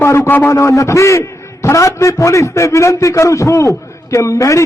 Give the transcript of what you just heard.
રોકાવાના નથી. થરાદની પોલીસને વિનંતી કરું છું કે મેડિકલ.